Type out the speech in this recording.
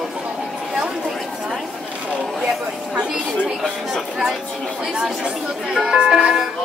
That one takes time. Yeah, but she didn't take.